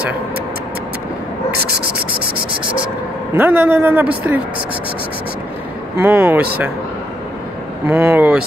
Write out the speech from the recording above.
На-на-на-на-на, быстрее. Муся. Муся.